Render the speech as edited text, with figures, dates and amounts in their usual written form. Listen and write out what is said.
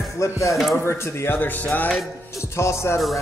Flip that over to the other side. Just toss that around.